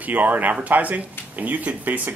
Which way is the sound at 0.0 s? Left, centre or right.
Right.